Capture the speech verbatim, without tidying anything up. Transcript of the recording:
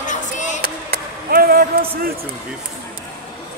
Nekünk is.